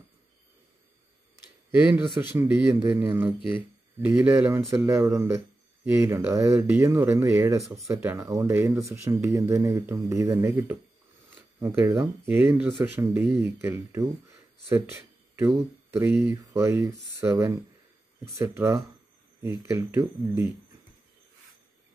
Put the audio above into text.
A intersection D എന്ത് തന്നെയാണെന്ന് നോക്കിയേ. ഡിയിലെ എലമെൻറ്റ്സ് എല്ലാം എവിടെ ഉണ്ട്? എയിലുണ്ട്. അതായത് ഡി എന്ന് പറയുന്നത് എയുടെ സബ്സെറ്റാണ്. അതുകൊണ്ട് A intersection D എന്ത് തന്നെ കിട്ടും? ഡി തന്നെ കിട്ടും. നമുക്ക് എഴുതാം, A intersection D equal to set 2 3 5 7 etcetera equal to D.